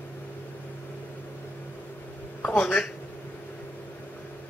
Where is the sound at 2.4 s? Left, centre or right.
Left.